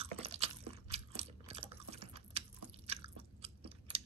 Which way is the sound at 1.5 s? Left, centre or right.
Centre.